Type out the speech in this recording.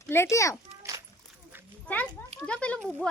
લેતી આવ. ચાલ, જો પેલું બુબુ.